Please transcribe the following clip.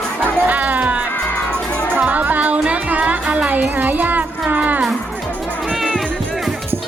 เบาๆนะคะ อะไรหายากค่ะ